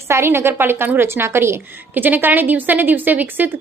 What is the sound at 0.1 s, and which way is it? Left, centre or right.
A woman's voice, right.